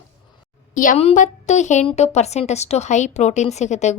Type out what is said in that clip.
88%ಅಷ್ಟು high protein ಸಿಗುತ್ತೆ.